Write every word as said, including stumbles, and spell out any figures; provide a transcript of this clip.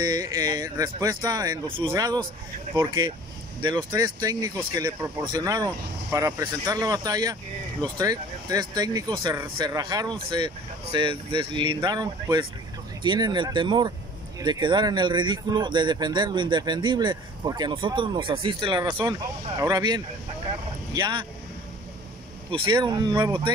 Eh, respuesta en los juzgados, porque de los tres técnicos que le proporcionaron para presentar la batalla, los tres, tres técnicos se, se rajaron, se, se deslindaron, pues tienen el temor de quedar en el ridículo, de defender lo indefendible, porque a nosotros nos asiste la razón. Ahora bien, ya pusieron un nuevo técnico.